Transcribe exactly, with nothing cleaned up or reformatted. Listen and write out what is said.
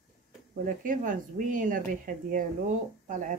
ولكن راه زوينة الريحة ديالو طالعه.